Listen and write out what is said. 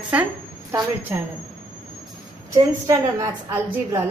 And Tamil channel. 10th standard maths அல்ஜீப்ரால.